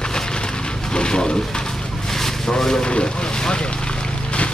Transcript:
No problem. How are you? Okay.